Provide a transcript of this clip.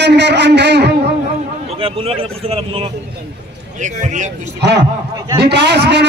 अंदर अंधेर। हाँ, विकास।